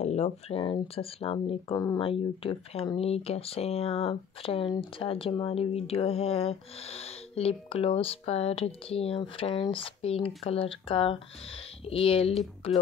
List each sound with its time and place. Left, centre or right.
0.0 s speech: left